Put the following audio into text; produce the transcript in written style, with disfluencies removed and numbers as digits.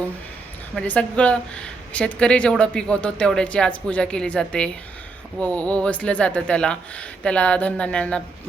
म्हणजे सगळं शेतकरी जेवढं पिकवतो तेवढ्याची आज पूजा केली जाते, वसलं जातं त्याला, त्याला धनधान्यांना.